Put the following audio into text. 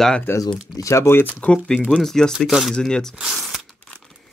Also, ich habe auch jetzt geguckt, wegen Bundesliga-Stickern, die sind jetzt.